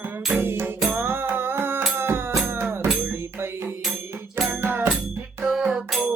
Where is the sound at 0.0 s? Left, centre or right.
Right.